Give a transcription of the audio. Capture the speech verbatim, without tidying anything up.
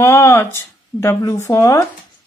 Watch. W for.